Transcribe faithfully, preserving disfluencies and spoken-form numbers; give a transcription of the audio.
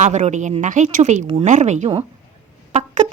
அவருடைய நகைச்சுவை உணர்வையும் பக்கத்து.